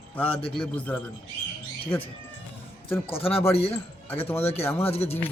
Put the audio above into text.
পা দেখলে বুঝতে পারবেন, ঠিক আছে? চলুন কথা না বাড়িয়ে আগে তোমাদেরকে এমন আজকে জিনিস।